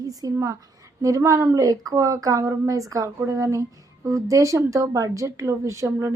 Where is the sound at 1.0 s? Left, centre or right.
Right.